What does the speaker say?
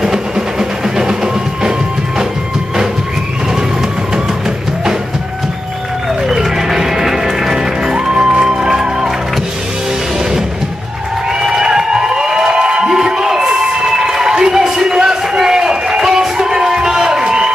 Díky moc! Michal Šindl, Prosto Milejman!